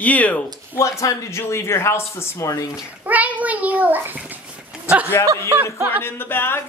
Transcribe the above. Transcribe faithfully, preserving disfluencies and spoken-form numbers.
You, what time did you leave your house this morning? Right when you left. Did you have a unicorn in the bag?